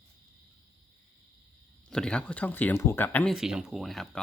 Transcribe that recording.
สวัสดีครับช่องสีชมพูกับแอดมินสีชมพูนะครับก็